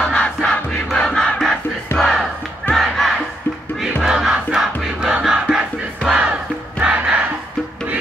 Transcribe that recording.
Not stop, we will not rest, disclose, divest. We will not stop, we will not rest, disclose, divest. We